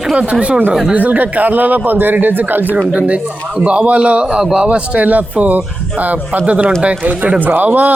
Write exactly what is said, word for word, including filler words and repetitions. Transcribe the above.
ఇక్కడ చూసి ఉండరు. యూజువల్గా కేరళలో కొంత హెరిటేజ్ కల్చర్ ఉంటుంది, గోవాలో ఆ గోవా స్టైల్ ఆఫ్ పద్ధతులు ఉంటాయి. ఇక్కడ గోవా.